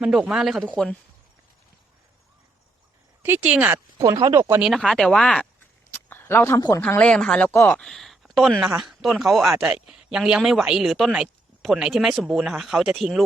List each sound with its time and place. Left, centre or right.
0.0 s speech: centre
3.4 s speech: centre
3.9 s speech: right
4.4 s speech: right
4.6 s speech: centre
5.9 s a sound: left
6.6 s speech: left
7.0 s speech: centre